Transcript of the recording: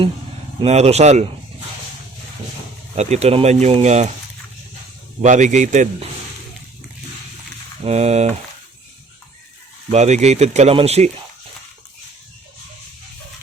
Na rosal. At ito naman yung variegated. Variegated kalamansi.